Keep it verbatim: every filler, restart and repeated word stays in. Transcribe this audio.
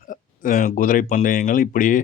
குதிரை பந்தயங்கள் இப்படி.